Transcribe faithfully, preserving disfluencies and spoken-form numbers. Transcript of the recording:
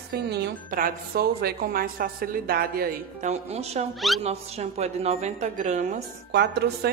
Fininho para dissolver com mais facilidade aí. Então, um shampoo, nosso shampoo é de noventa gramas, quatrocentos.